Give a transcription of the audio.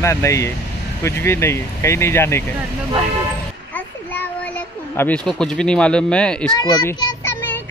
ना नहीं है, कुछ भी नहीं है, कहीं नहीं जाने का। अभी इसको कुछ भी नहीं मालूम है इसको अभी।